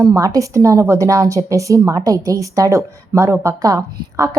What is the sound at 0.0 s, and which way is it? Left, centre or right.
A woman's voice, right.